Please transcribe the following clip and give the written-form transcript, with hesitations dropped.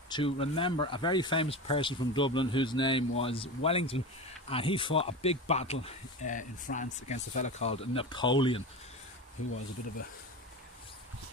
To remember a very famous person from Dublin whose name was Wellington, and he fought a big battle in France against a fella called Napoleon, who was a bit of a